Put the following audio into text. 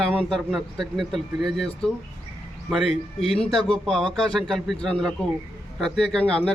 గ్రామం తరపున కృతజ్ఞతలు తెలియజేస్తూ, మరి ఇంత గొప్ప అవకాశం కల్పించినందుకు ప్రత్యేకంగా అందరి.